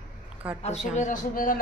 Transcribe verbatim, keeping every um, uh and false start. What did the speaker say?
Khatu Shyam. सुबेरा सुबेरा।